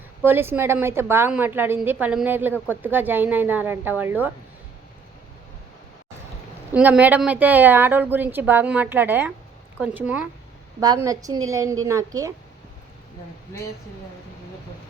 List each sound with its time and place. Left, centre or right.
0.3 s a woman's voice: centre
6.7 s a woman's voice: centre